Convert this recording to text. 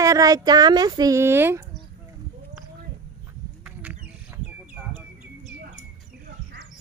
อะไรจ้าแม่สี